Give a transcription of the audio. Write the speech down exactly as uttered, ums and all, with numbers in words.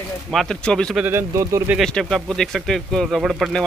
मात्र चौबीस रुपये दर्जन, दो दो रुपये का स्टेप का आपको देख सकते हैं रबड़ पड़ने।